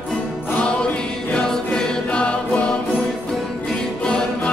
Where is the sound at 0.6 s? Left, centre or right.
Left.